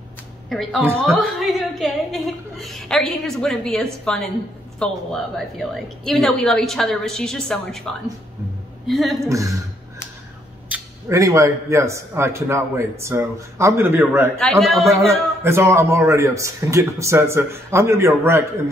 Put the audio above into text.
Oh, are you okay? Everything just wouldn't be as fun and full of love, I feel like. Even though we love each other, but she's just so much fun. Anyway, yes, I cannot wait. So I'm going to be a wreck. I know. I'm already upset, getting upset. So I'm going to be a wreck in